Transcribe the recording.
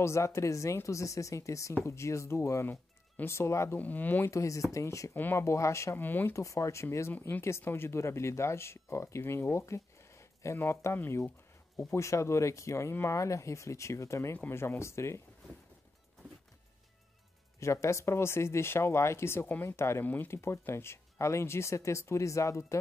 Usar 365 dias do ano. Um solado muito resistente, uma borracha muito forte mesmo em questão de durabilidade. Ó, aqui vem Oakley, é nota 1000. O puxador aqui, ó, em malha, refletível também, como eu já mostrei. Já peço para vocês deixar o like e seu comentário, é muito importante. Além disso, é texturizado.